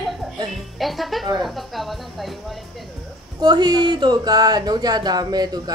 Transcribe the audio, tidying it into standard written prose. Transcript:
え、食べ物とかは何か言われてる？コーヒーとか飲んじゃダメとか。